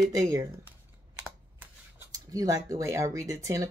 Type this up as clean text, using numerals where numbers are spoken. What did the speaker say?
There. If you like the way I read the Ten of